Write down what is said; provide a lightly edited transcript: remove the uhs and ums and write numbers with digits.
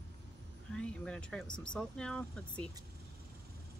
I am going to try it with some salt now. Let's see.